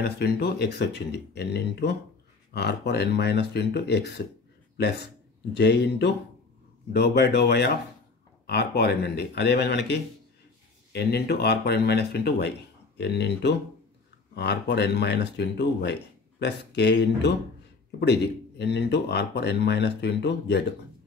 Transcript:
Minus two into X వచ్చింది. N into r power n minus two into x plus j into do by do y of r power n అండి. అదేమైంది మనకి? N into r power n minus two into y, n into r power n minus two into y plus k into ఇప్పుడు ఇది n into r power n minus two into z.